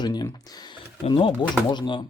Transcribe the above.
Ну або ж можна.